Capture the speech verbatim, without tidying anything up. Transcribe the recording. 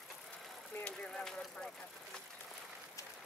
Me and J-Lo were like at the beach.